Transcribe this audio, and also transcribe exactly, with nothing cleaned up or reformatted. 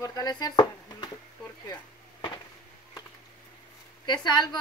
Fortalecerse, porque que es algo.